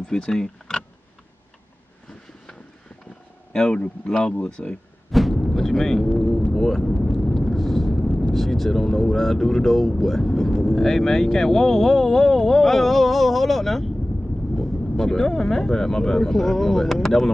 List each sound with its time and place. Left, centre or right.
0.0 s power windows: centre
3.5 s speech: centre
5.3 s a sound: centre
6.1 s speech: centre